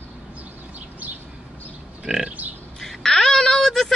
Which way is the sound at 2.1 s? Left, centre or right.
Centre.